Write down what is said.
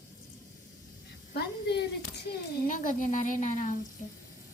வந்துருச்சு. இன்னும் கொஞ்சம் நிறைய நேரம் ஆகட்டும்.